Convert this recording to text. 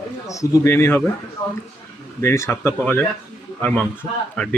শুধু বিরিয়ানি হবে, বিরিয়ানির স্বাদটা পাওয়া যায়, আর মাংস আর ডিম।